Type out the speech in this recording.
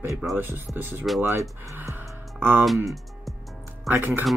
Bro. This is real life. I can come